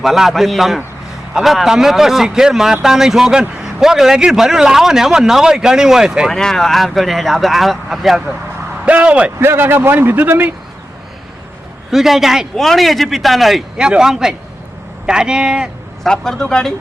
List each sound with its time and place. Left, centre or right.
0.0 s a man's voice: centre
6.3 s speech: centre
8.8 s speech: right
9.4 s a man's voice: right
11.9 s a man's voice: centre
16.0 s speech: centre